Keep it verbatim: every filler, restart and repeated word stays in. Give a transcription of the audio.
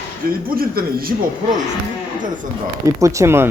이제 이 붙일 때는 이십오 퍼센트, 이십육 퍼센트짜리 쓴다. 잎 붙임은.